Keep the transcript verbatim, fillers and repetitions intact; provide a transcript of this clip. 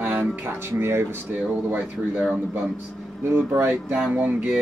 And catching the oversteer all the way through there on the bumps. Little brake down one gear.